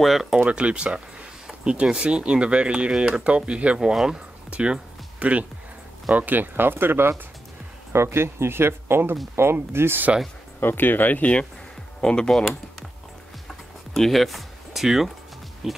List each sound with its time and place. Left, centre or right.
0.0 s speech: centre
0.5 s speech: right
3.8 s speech: centre
4.5 s speech: right
10.6 s speech: left
12.0 s speech: centre
13.9 s speech: centre